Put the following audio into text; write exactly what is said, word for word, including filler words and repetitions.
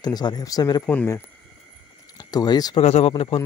इतने सारे ऐप्स हैं मेरे फ़ोन में। तो गाइस इस प्रकार से आप अपने फ़ोन।